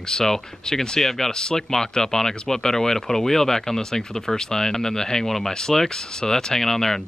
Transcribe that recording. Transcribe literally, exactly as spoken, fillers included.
So as you can see, I've got a slick mocked up on it, because what better way to put a wheel back on this thing for the first time and then to hang one of my slicks. So that's hanging on there in